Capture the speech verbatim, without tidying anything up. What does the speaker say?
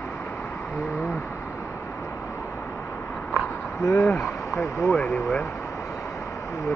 Uh, no, can't go anywhere.